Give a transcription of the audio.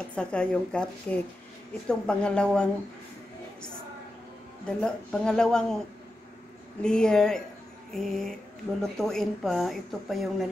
At saka yung cupcake. Itong pangalawang layer, eh, lulutuin pa. Ito pa yung